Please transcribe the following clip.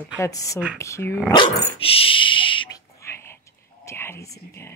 That's so cute. Shh, be quiet. Daddy's in bed.